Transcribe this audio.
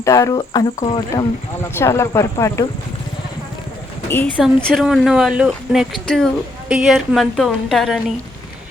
ఉంటారు అనుకోవటం చాలా పొరపాటు. ఈ సంవత్సరం ఉన్న వాళ్ళు నెక్స్ట్ ఇయర్ మనతో ఉంటారని.